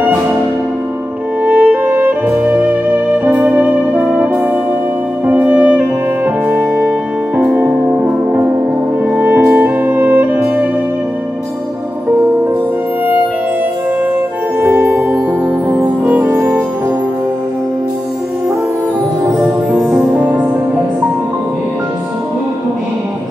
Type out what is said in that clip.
Nossa, abençoada essa criança, quando vejo, são muito bonitos.